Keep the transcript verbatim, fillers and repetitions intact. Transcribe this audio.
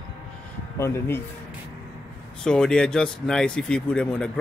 underneath. So they are just nice if you put them on the ground.